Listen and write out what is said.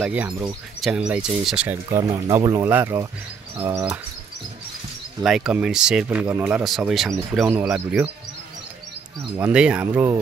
लागि हाम्रो च्यानललाई चाहिँ सब्सक्राइब गर्न नभुल्नुहोला र like, comment, share पनि गर्नुहोला र सबै सामु पुर्याउनु होला भिडियो भन्दै हाम्रो।